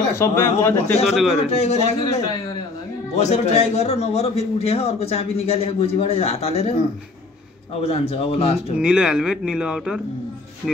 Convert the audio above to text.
सबैमा बसेर चेक गर्दै गऱ्यो। ट्राई गरेर बसेर ट्राई गरेर नभएर फेरि उठ्यो, अर्को चाबी निकालेको गोजीबाट हात हालेर अब जान्छ। अब लास्ट। निलो हेलमेट, निलो आउटर।